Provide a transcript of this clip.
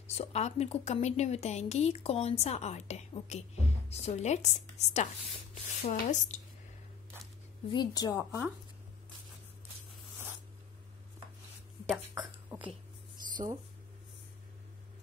सो आप मेरे को कमेंट में बताएंगे ये कौन सा आर्ट है। Okay, so let's start. First we draw a duck. Okay, so.